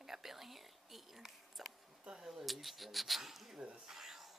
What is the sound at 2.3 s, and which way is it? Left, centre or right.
Speech, centre.